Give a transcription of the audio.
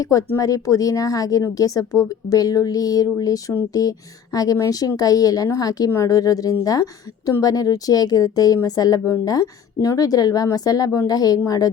ಕೊತ್ತಂಬರಿ, ಪುದೀನ, ಹಾಗೆ ನುಗ್ಗೆ ಸೊಪ್ಪು, ಬೆಳ್ಳುಳ್ಳಿ, ಈರುಳ್ಳಿ, ಶುಂಠಿ, ಹಾಗೆ ಮೆಣಸಿನ್ಕಾಯಿ ಎಲ್ಲನೂ ಹಾಕಿ ಮಾಡಿರೋದ್ರಿಂದ ತುಂಬಾ ರುಚಿಯಾಗಿರುತ್ತೆ ಈ ಮಸಾಲ ಬೋಂಡ. ನೋಡಿದ್ರಲ್ವ ಮಸಾಲ ಬೋಂಡ ಹೇಗೆ ಮಾಡೋದು.